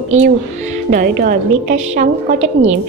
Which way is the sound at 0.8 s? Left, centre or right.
Right.